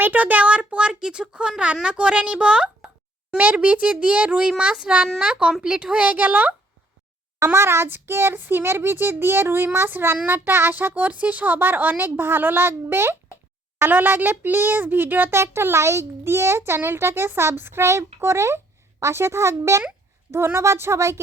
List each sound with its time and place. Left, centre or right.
0.0 s a child's voice: right
7.3 s a child's voice: right
15.4 s a child's voice: right